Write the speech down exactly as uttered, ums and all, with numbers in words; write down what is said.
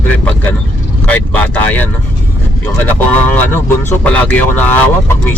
Pag ano, kahit bata yan, no? Yung anak ko nga ano, bunso, palagi ako naaawa pag may